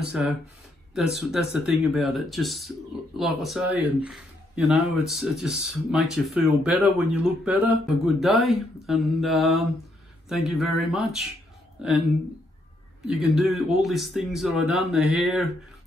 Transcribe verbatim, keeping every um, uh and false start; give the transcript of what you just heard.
So that's that's the thing about it. Just like I say, and you know, it's it just makes you feel better when you look better. A good day, and um, thank you very much. And you can do all these things that I've done, the hair.